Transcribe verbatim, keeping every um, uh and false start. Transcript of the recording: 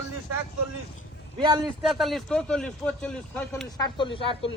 চল্লিশ, একচল্লিশ, বিয়াল্লিশ, তেতাল্লিশ, চৌচল্লিশ, পঁয়তাল্লিশ, ছয়চল্লিশ, সাতচল্লিশ, আটচল্লিশ।